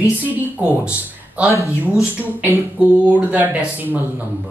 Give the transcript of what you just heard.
BCD codes are used to encode the decimal number.